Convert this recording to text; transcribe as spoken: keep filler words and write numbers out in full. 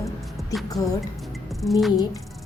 तिखट, मीठ.